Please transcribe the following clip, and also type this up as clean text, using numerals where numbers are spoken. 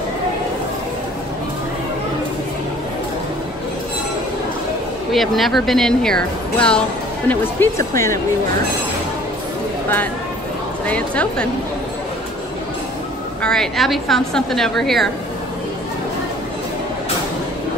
We have never been in here. Well, when it was Pizza Planet we were, but today it's open. All right, Abby found something over here.